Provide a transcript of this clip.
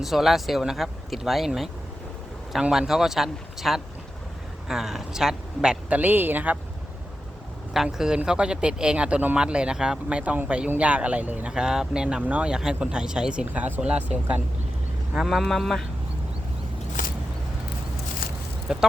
โซลาร์เซลล์นะครับ ติดไว้เห็นไหม กลางวันเขาก็ชาร์จแบตเตอรี่นะครับ กลางคืนเขาก็จะติดเองอัตโนมัติเลยนะครับ ไม่ต้องไปยุ่งยากอะไรเลยนะครับ แนะนำเนาะอยากให้คนไทยใช้สินค้าโซลาร์เซลล์กัน มามามามา จะต้อง